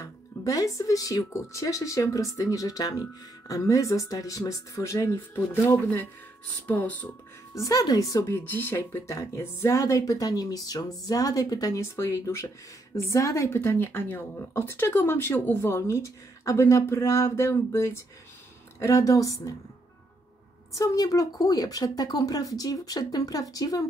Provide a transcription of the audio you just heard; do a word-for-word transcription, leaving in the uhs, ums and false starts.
Bez wysiłku cieszy się prostymi rzeczami, a my zostaliśmy stworzeni w podobny sposób. Zadaj sobie dzisiaj pytanie, zadaj pytanie mistrzom, zadaj pytanie swojej duszy, zadaj pytanie aniołom. Od czego mam się uwolnić, aby naprawdę być radosnym? Co mnie blokuje przed taką prawdziw-, przed tym prawdziwym